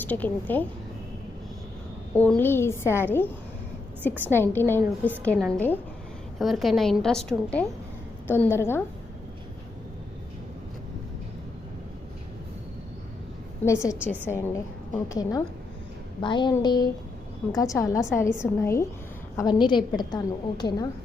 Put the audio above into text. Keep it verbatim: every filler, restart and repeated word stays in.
ఇంతే. ఓన్లీ ఈ sari six ninety nine రూపీస్కేనండి. ఎవరికైనా ఇంట్రెస్ట్ ఉంటే తొందరగా మెసేజ్ చేసేయండి, ఓకేనా? బాయ్ అండి. ఇంకా చాలా శారీస్ ఉన్నాయి, అవన్నీ రేపు పెడతాను, ఓకేనా?